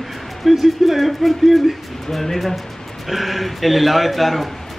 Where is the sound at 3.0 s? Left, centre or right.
Centre.